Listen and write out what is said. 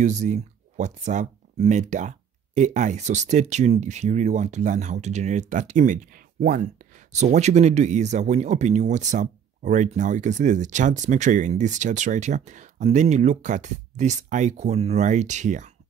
Using WhatsApp Meta AI. So stay tuned if you really want to learn how to generate that image. One, so what you're going to do is when you open your WhatsApp right now, you can see there's the chats. Make sure you're in these chats right here. And then you look at this icon right here.